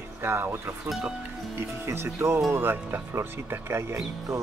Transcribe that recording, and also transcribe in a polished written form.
Está otro fruto y fíjense todas estas florcitas que hay ahí, todo.